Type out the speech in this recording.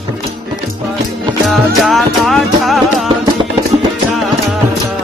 পারি না জ্বালা।